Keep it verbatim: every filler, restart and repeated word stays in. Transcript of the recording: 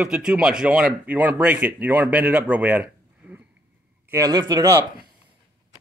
Lift it too much. You don't want to. You don't want to break it. You don't want to bend it up real bad. Okay, I lifted it up.